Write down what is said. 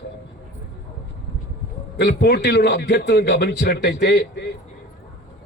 వీళ్ళ పోటీలో ఉన్న అభ్యర్థులను గమనించినట్టయితే.